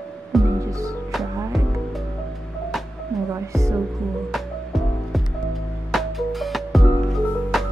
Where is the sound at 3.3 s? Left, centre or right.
Right.